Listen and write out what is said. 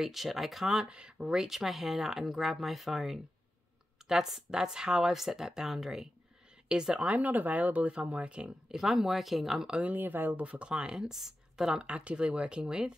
Reach it. I can't reach my hand out and grab my phone. That's how I've set that boundary, is that I'm not available if I'm working. If I'm working, I'm only available for clients that I'm actively working with.